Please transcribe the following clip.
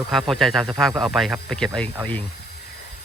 ลูกค้าพอใจตามสภาพก็เอาไปครับ ไปเก็บเองเอาเอง